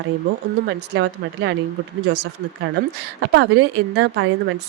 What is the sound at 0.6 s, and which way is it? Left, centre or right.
Speech, right.